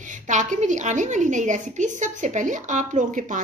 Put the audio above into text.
ताकि मेरी आने वाली नई रेसिपी सबसे पहले आप लोगों के पास।